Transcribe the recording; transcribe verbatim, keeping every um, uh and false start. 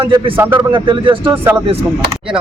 అని చెప్పి సందర్భంగా తెలియజేస్తూ సెలవు తీసుకుంటాం.